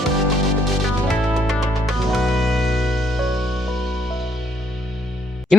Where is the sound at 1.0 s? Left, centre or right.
Centre.